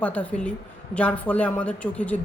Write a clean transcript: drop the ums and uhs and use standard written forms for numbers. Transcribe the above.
পাতা ফেলি, যার ফলে আমাদের চোখে যে।